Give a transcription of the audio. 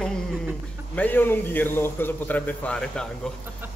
Meglio non dirlo cosa potrebbe fare Tango.